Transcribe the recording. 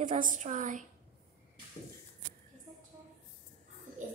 That's dry. Is it dry? It is.